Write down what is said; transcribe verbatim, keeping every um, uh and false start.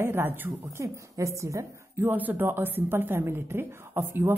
Raju. Okay, yes children, you also draw a simple family tree of your.